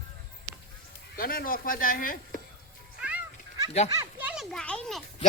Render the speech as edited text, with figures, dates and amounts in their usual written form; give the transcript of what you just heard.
કને નોખવા જાય હે? જા. પેલી ગાયને.